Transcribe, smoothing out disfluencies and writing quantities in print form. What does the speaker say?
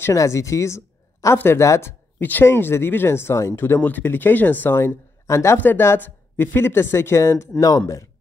As it is. After that, we change the division sign to the multiplication sign, and after that, we flip the second number.